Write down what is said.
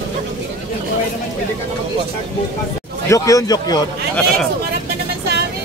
Joke yun, joke yun. Alex, humarap ka naman sa amin.